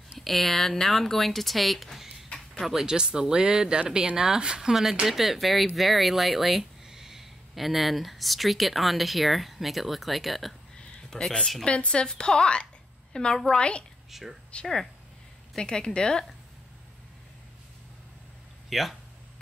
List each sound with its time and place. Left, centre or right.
0.2 s speech: centre
2.6 s speech: centre
10.8 s a sound: centre
11.6 s a woman's voice: left
14.1 s speech: centre
14.5 s speech: left
18.7 s speech: centre